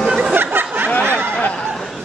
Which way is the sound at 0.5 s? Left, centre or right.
Right.